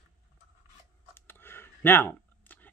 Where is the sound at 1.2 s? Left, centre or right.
Left.